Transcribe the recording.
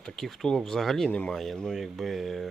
Таких втулок взагалі немає. Ну, якби.